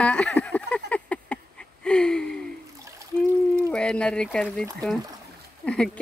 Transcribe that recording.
Buena, Ricardito.